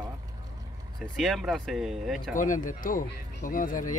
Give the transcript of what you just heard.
Se siembra, se echa. Ponen de todo, ¿cómo se?